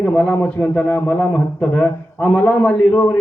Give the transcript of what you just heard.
ಮಲಾಮ್ ಹಚ್ಕೊಂತಾನ, ಮಲಾಮ್ ಹತ್ತದ. ಆ ಮಲಾಮ್ ಅಲ್ಲಿ ಇರೋವರೆಗೆ.